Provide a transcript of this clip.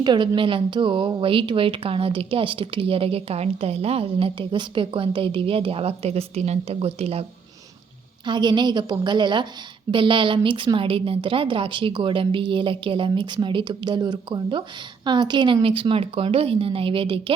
ಹೊಡೆದ್ಮೇಲಂತೂ white white ಕಾಣೋದಕ್ಕೆ ಅಷ್ಟು ಕ್ಲಿಯರಾಗಿ ಕಾಣ್ತಾ ಇಲ್ಲ. ಅದನ್ನು ತೆಗೆಸ್ಬೇಕು ಅಂತ ಇದ್ದೀವಿ, ಅದು ಯಾವಾಗ ತೆಗೆಸ್ತೀನಂತ ಗೊತ್ತಿಲ್ಲ. ಹಾಗೆಯೇ ಈಗ ಪೊಂಗಲೆಲ್ಲ ಬೆಲ್ಲ ಎಲ್ಲ ಮಿಕ್ಸ್ ಮಾಡಿದ ನಂತರ ದ್ರಾಕ್ಷಿ, ಗೋಡಂಬಿ, ಏಲಕ್ಕಿ ಎಲ್ಲ ಮಿಕ್ಸ್ ಮಾಡಿ ತುಪ್ಪದಲ್ಲಿ ಹುರ್ಕೊಂಡು ಕ್ಲೀನಾಗಿ ಮಿಕ್ಸ್ ಮಾಡಿಕೊಂಡು ಇನ್ನು ನೈವೇದ್ಯಕ್ಕೆ.